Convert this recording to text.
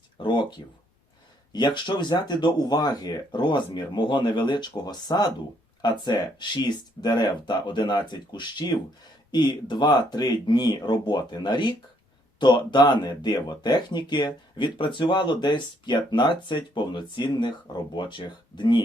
Років. Якщо взяти до уваги розмір мого невеличкого саду, а це 6 дерев та 11 кущів і 2-3 дні роботи на рік, то дане диво техніки відпрацювало десь 15 повноцінних робочих днів.